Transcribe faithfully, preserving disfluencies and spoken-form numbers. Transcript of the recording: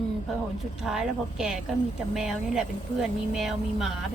พอหนสุดท้ายแล้วพอแก่ก็มีแต่แมวนี่แหละเป็นเพื่อนมีแมวมีหมา